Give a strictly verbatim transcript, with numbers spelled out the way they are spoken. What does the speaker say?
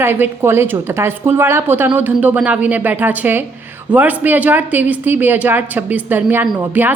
Private કોલેજો તથા સ્કૂલવાળા પોતાનો ધંધો બનાવીને બેઠા છે. વર્ષ બે હજાર ત્રેવીસથી બે હજાર છવ્વીસ દરમિયાનનો અભ્યાસ.